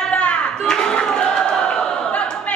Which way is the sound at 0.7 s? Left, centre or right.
Centre.